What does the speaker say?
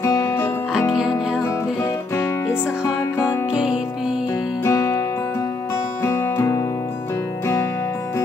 I can't help it, it's a heart God gave me.